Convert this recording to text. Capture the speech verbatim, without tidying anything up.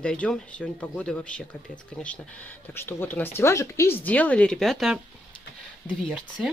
Дойдем. Сегодня погода вообще капец, конечно. Так что вот у нас стеллажик. И сделали ребята дверцы.